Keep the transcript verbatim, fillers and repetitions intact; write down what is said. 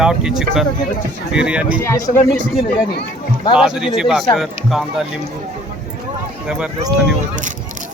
गावठी चिकन बिर्याणी, हे सगळं मिक्स केलं त्यांनी. बाजरीची भाकर, कांदा, लिंबू, जबरदस्त नियोजन.